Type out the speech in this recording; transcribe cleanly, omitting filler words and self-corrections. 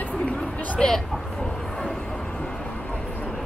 ブロックして。